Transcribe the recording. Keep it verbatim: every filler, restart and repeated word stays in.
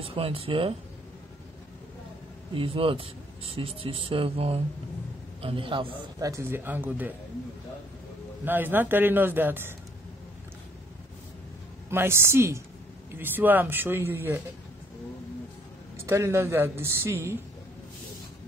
This point here is what? sixty-seven and a half. That is the angle there. Now it's not telling us that my C, if you see what I'm showing you here, it's telling us that the C.